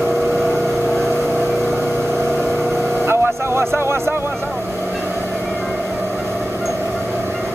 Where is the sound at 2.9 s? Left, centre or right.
Right.